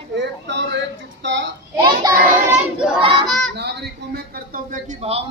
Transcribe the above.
एकता और एकजुटता, नागरिकों में कर्तव्य की भावना।